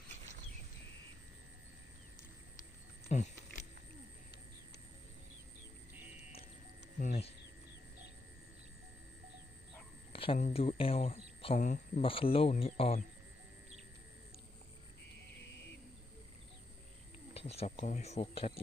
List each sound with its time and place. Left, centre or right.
3.1 s a sound: left
7.0 s speech: left
10.1 s speech: left
17.3 s speech: left